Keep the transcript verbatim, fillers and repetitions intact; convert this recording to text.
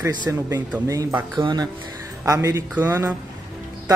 Crescendo bem também, bacana. A americana.